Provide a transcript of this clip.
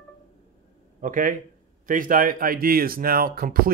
Okay, Face ID is now complete.